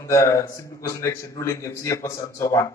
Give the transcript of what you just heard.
The simple question like scheduling, FCFS and so on.